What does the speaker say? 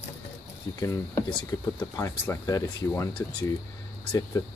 You can, I guess you could put the pipes like that if you wanted to, except that